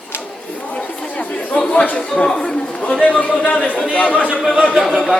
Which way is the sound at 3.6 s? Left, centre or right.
Left.